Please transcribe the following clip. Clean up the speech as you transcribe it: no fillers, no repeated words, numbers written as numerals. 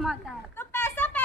आता है। तो पैसा।